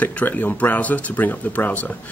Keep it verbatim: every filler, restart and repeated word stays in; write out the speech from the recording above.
Click directly on browser to bring up the browser.